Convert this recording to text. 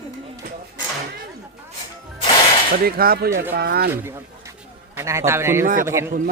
สวัสดีครับผู้ใหญ่ปาน ให้หน้าให้ตาไปไหน ขอบคุณมาก เสือไปเห็น ขอบคุณ